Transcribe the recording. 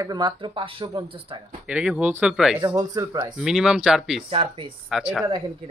থাকবে মাত্র 550 টাকা। এটা কি হোলসেল প্রাইস? এটা wholesale price, minimum 4 piece. 4 piece. আচ্ছা। এটা দেখেন কি।